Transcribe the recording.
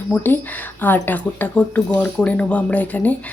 মোটামুটি। আর ঠাকুরটাকেও একটু গড় করে নেবো আমরা এখানে।